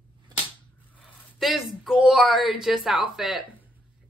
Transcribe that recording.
This gorgeous outfit.